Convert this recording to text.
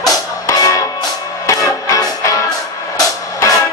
(no speech)